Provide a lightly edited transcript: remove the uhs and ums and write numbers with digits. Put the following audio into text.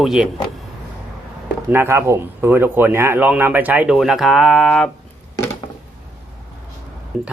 เย็น นะครับผมเพื่อนๆทุกคนนะฮะลองนำไปใช้ดูนะครับ